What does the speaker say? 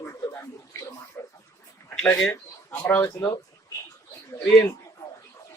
దాని గురించి కూడా మాట్లాడతాం. అట్లాగే అమరావతిలో గ్రీన్.